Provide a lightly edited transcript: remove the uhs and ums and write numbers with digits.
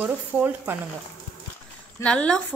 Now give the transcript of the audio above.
ஒரு ஃபோல்ட் பண்ணுங்க. நல்லா.